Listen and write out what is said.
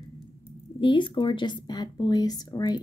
These gorgeous bad boys right